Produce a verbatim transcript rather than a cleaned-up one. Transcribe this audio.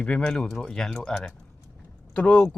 ပေးမဲ့လူသူတို့အရမ်းလိုအပ်တယ်သူတို့။